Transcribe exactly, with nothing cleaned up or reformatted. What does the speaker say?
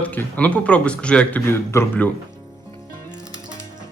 А ну попробуй, скажи, як тобі дорблю.